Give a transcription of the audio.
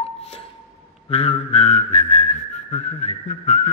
(no speech)